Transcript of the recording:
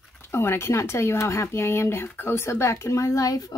Oh, and I cannot tell you how happy I am to have Kosa back in my life.